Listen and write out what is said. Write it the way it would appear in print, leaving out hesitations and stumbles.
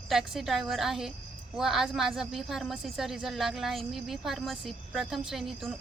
Taxi driver आहे व आज माझा बी फार्मसीचा रिझल्ट लागला आहे. मी बी फार्मसी प्रथम श्रेणीतून.